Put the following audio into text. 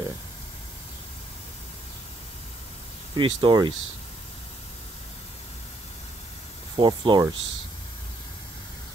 Three stories, four floors.